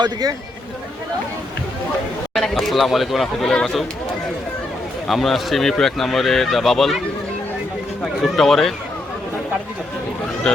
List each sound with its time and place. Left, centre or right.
0.0 s speech: right
2.3 s speech: centre
5.0 s speech: centre
8.0 s speech: centre